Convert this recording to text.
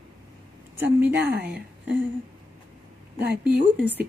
จำไม่ได้อะ หลายปีอุ้ยเป็น10